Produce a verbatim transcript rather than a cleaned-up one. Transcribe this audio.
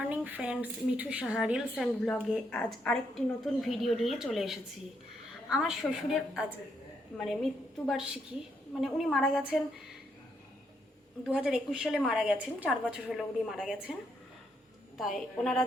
Morning friends, Mithu Saha reels and ব্লগে আজ আরেকটি নতুন ভিডিও নিয়ে চলে এসেছি। আমার শ্বশুরের আজ মানে মৃত্যুবার্ষিকী, মানে উনি মারা গেছেন দু হাজার একুশ সালে মারা গেছেন, চার বছর হলো উনি মারা গেছেন। তাই ওনারা।